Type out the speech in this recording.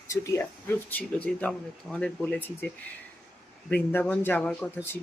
ছুটি অ্যাপ্রুভ ছিল, যেহেতু তোমাদের বলেছি যে বৃন্দাবন যাওয়ার কথা ছিল।